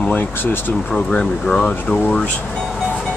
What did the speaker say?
Link system, program your garage doors.